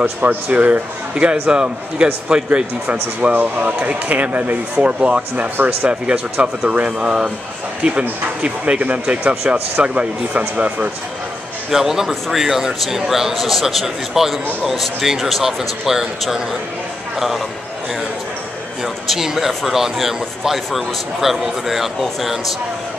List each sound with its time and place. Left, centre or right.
0.2 s speech: right
5.6 s speech: right
5.9 s speech: right
7.1 s a man's voice: centre
7.8 s speech: right
11.7 s a man's voice: centre
19.0 s speech: centre